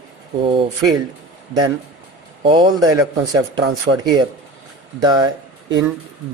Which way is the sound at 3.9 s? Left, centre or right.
Right.